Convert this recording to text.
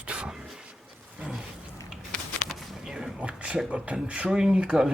Nie wiem, od czego ten czujnik, ale